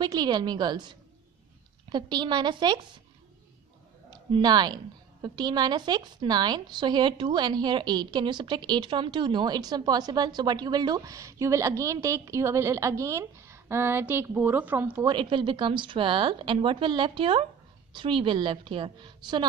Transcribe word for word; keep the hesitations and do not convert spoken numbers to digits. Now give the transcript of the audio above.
Quickly tell me, girls. fifteen minus six, nine. fifteen minus six, nine. So here two and here eight. Can you subtract eight from two? No, it's impossible. So what you will do, you will again take, you will again uh, take borrow from four. It will becomes twelve. And what will left here? three will left here. So now